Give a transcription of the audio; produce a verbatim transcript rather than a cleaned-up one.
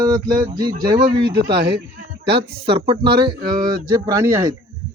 जी जैवविविधता आहे त्यात सरपटणारे अ, जे प्राणी आहेत.